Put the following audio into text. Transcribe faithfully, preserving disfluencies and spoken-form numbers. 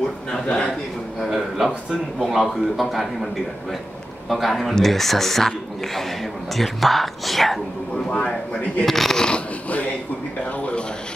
นะหน้าที่มึง เออแล้วซึ่งวงเราคือต้องการให้มันเดือดเว้ยต้องการให้มัน เดือดสัส มึงจะทำไงให้มันแบบ เดือดมากเหี้ย รุมรุม โวยวายเหมือนไอ้เฮียนี่โวยวายเฮ้ยไอ้คุณพี่แป๊ะเขาโวยวาย